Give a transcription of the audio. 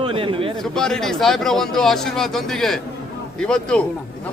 ಸುಬ್ಬಾರೆಡ್ಡಿ ಸಾಹೇಬ್ರ ಒಂದು ಆಶೀರ್ವಾದದೊಂದಿಗೆ ಇವತ್ತು.